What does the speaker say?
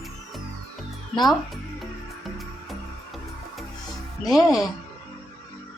নাও, নে।